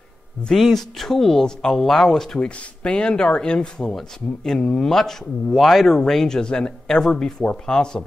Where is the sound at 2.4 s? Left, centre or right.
Left.